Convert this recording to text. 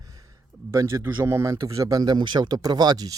Będzie dużo momentów, że będę musiał to prowadzić.